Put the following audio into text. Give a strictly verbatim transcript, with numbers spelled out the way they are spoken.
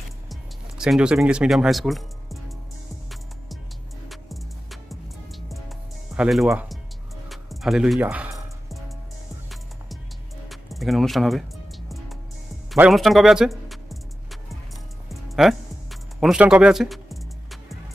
Saint Joseph English medium high school. Hallelujah, hallelujah. এখানে অনুষ্ঠান হবে। ভাই, অনুষ্ঠান কবে আছে? হ্যাঁ, অনুষ্ঠান কবে আছে?